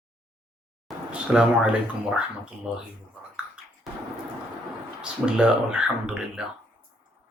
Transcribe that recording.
അസ്സലാമു അലൈക്കും വറഹ്മത്തുള്ളാഹി വബറകാതുഹു. ബിസ്മില്ലാഹി വൽഹംദുലില്ലാഹ്.